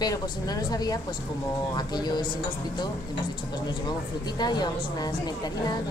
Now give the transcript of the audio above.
Pero pues si no lo sabía, pues como aquello es inhóspito, hemos dicho, pues nos llevamos frutita, llevamos unas nectarinas.